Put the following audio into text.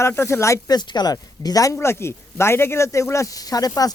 কালারটা হচ্ছে light paste colour. ডিজাইনগুলো কি বাইরে গেলে তো এগুলো 5.5।